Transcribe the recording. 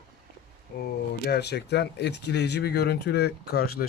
Oo, gerçekten etkileyici bir görüntüyle karşılaşıyoruz.